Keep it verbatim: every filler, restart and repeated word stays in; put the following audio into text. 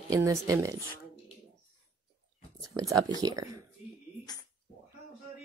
In this image. So it's up here.